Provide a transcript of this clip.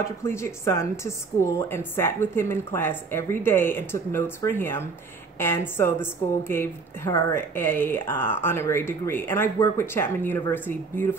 Quadriplegic son to school and sat with him in class every day and took notes for him. And so the school gave her a honorary degree. And I've worked with Chapman University, beautiful.